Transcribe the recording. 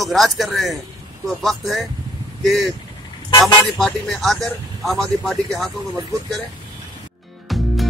राज कर रहे हैं। तो वक्त है कि आम आदमी पार्टी में आकर आम आदमी पार्टी के हाथों को मजबूत करें।